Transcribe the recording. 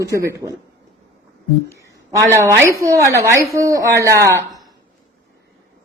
కూర్చోబెట్టుకుని వాళ్ళ వైఫ్ వాళ్ళ.